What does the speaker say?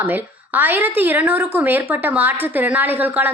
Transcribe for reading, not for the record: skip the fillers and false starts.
1200க்கும் மேற்பட்ட மாற்றுத்திறனாளிகள் கலந்து.